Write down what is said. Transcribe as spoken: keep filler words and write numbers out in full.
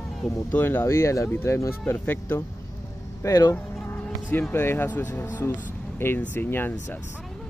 Como todo en la vida, el arbitraje no es perfecto, pero siempre deja sus, sus enseñanzas.